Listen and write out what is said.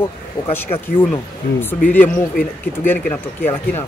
Ukashika kiuno, subirie move, kitu gani kinatokea, lakini.